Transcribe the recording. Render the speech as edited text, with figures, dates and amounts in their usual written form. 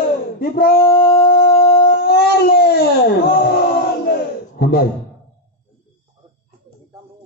Tipraland! Hambai.